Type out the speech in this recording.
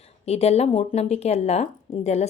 ಇದೆಲ್ಲ ಮೂಢನಂಬಿಕೆ ಅಲ್ಲ, ಇದೆಲ್ಲ.